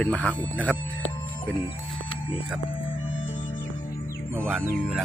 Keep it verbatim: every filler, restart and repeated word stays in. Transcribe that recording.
เป็นมหาอุดนะครับ เป็น นี่ครับ เมื่อวานไม่มีเวลา